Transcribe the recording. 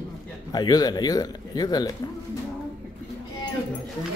Ayúdale, ayúdale, ayúdale.